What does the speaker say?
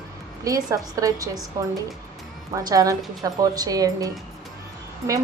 Please subscribe చేసుకోండి, మా ఛానల్కి సపోర్ట్ చేయండి. మేము.